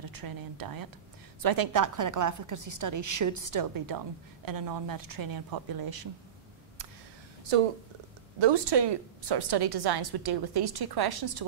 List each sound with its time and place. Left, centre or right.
0.0 s a woman's voice: right
7.5 s speech: right
8.4 s a woman's voice: right